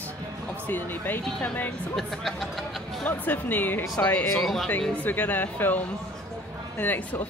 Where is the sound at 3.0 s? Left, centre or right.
Left.